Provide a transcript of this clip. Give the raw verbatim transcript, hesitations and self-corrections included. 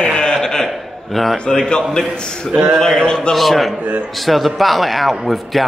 Right. So they got nicked all the way along the line. So, so they battle it out with Dan.